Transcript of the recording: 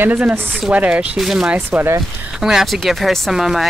Amanda's in a sweater. She's in my sweater. I'm gonna have to give her some of my